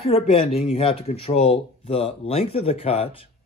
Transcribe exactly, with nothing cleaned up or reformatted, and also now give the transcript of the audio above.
Accurate bending, you have to control the length of the cut.